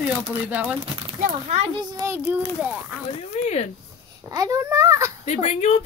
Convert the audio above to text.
You don't believe that one? No, how does they do that? What do you mean? I don't know. They bring you a